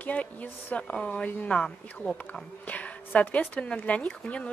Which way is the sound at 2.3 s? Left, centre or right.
Left.